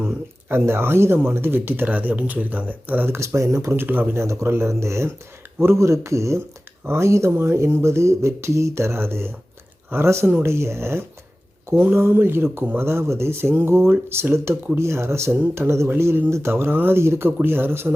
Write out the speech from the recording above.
அந்த ஆயுதமானது வெற்றி தராது அப்படின்னு சொல்லியிருக்காங்க. அதாவது கிறிஸ்பா என்ன புரிஞ்சுக்கலாம் அப்படின்னா, அந்த குறள்லேருந்து ஒருவருக்கு ஆயுதமாக என்பது வெற்றியை தராது. அரசனுடைய கோணாமல் இருக்கும், அதாவது செங்கோல் செலுத்தக்கூடிய அரசன், தனது வழியிலிருந்து தவறாது இருக்கக்கூடிய அரசன்.